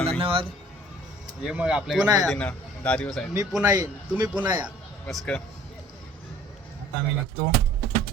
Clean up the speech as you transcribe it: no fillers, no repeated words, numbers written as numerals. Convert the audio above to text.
धन्यवाद. ये मग आपल्या पुन्हा या. गणपतींना 10 दिवस आहे. मी पुन्हा येईन, तुम्ही पुन्हा या. बस का, आता आम्ही निघतो.